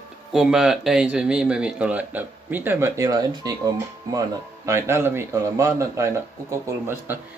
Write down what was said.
Kun mä tein sen viime viikolla, että mitä mä tilaan ensi viikon maanantai, tällä viikolla maanantaina Kukokulmasta.